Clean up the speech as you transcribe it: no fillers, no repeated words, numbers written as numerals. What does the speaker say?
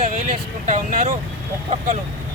వేలేసుకుంటా ఉన్నారు ఒక్కొక్కరు.